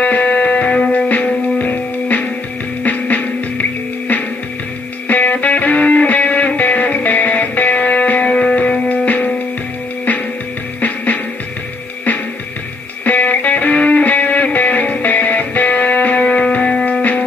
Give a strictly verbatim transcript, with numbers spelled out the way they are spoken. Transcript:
(no speech)